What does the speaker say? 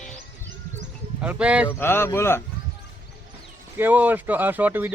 અલ્પેશ. હા, બોલો. કેવો શોર્ટ વિડીયો?